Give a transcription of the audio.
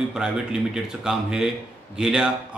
private लिमिटेडचं काम हे गेल्या